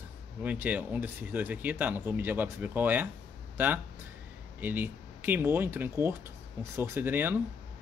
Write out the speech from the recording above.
Provavelmente é um desses dois aqui, tá? Não vou medir agora para saber qual é, tá? Ele queimou, entrou em curto, com source dreno.